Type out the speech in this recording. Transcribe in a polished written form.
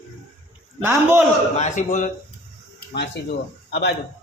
નામ બોલ. માસી બોલો, માસી જુઓ આ બાજુ.